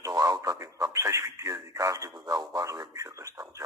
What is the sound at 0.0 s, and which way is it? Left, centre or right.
Speech, right.